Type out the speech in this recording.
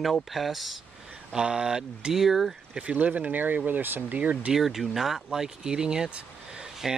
No pests. Deer, if you live in an area where there's some deer, deer do not like eating it.